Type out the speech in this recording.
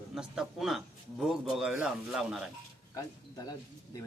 नसता पुन्हा भोग भोगावे लावणार आहे. काल दादा.